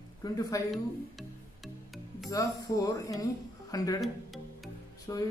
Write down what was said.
25 जा 4 यानी 100। सो।